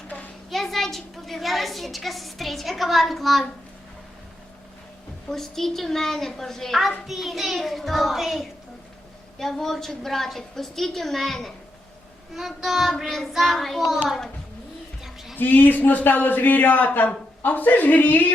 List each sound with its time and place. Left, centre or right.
0.5 s a woman's voice: centre
5.3 s a child's voice: centre
9.4 s a woman's voice: centre
15.0 s music: centre
15.4 s a man's voice: left